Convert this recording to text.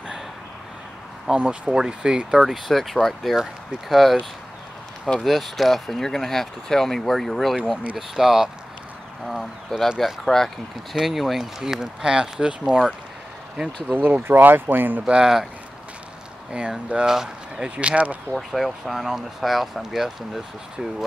Almost 40 feet, 36 right there, because of this stuff, and you're going to have to tell me where you really want me to stop. But I've got cracking continuing even past this mark into the little driveway in the back. And as you have a for sale sign on this house, I'm guessing this is to